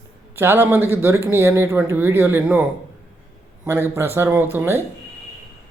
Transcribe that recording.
చాలామందికి దొరికినాయి అనేటువంటి వీడియోలు ఎన్నో మనకి ప్రసారం అవుతున్నాయి.